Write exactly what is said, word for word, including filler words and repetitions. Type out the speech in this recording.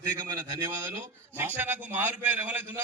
ప్రత్యేకమైన ధన్యవాదాలు. శిక్షణకు మారు పేరు ఎవరైతే ఉన్నారో.